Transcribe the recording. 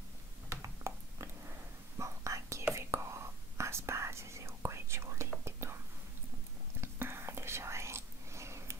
Bom, aqui ficou as bases e o corretivo líquido. Deixa eu ver.